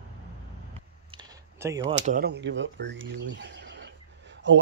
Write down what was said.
Tell you what, though, I don't give up very easily. Oh,